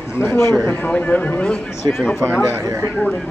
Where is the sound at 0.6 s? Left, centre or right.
Left.